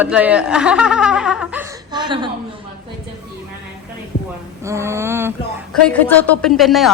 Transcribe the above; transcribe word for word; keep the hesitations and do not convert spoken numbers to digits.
เลยอะ เพราะว่าน้องหอมหนูอะเคยเจอผีมาไงก็เลยกลัว อืมเคยเคยเจอตัวเป็นๆเลยเหรอ?